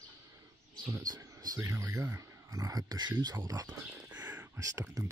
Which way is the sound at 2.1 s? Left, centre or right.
Right.